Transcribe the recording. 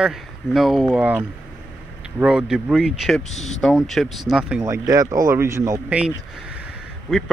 No road debris chips, stone chips, nothing like that. All original paint. We